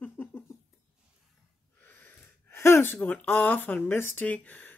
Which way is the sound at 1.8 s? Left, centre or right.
Left.